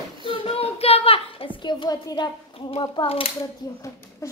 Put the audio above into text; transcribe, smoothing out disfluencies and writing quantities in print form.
Tu nunca vai. Esse que eu vou atirar uma pala para ti, ok?